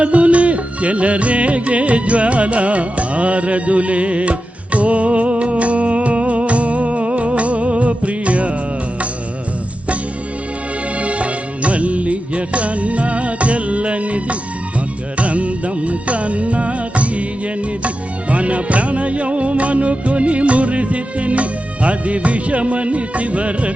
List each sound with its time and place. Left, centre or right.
0.0 s music: right
11.0 s music: right